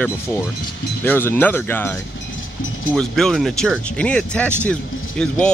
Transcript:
Before, there was another guy who was building the church, and he attached his wall.